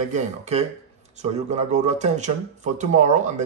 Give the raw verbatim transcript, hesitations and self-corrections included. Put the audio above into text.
Again, okay? So you're gonna go to attention for tomorrow, and then